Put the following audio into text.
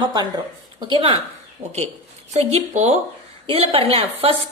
பண்றோம். ஓகேவா? Okay. So இப்போ இதுல பாருங்களேன், ஃபர்ஸ்ட்.